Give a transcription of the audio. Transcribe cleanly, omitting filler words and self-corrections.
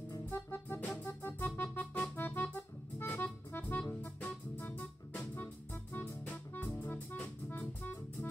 (no speech)